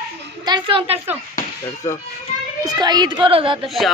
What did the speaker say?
तरसों तरसों। तरसों। इसका ईद को रोजा।